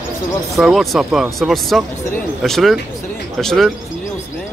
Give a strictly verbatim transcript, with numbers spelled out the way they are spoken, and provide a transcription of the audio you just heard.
في الواتساب صفر ستة عشرين عشرين.